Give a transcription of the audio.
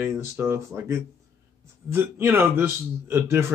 And stuff like it. You know, this is a different.